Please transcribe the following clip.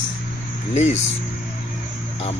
Please, I'm